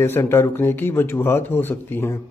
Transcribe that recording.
Placenta रुकने की वजूहात हो सकती हैं।